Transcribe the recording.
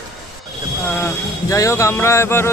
যাই হোক, আমরা এবার।